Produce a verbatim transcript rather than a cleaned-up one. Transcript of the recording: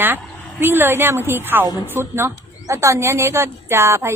นะ วิ่งเลยเนี่ยบางทีเข่ามันทรุดเนาะแล้วตอนนี้เนก็จะพย